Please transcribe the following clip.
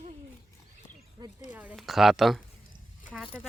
બધું આવડે. ખાતા. ખાતા.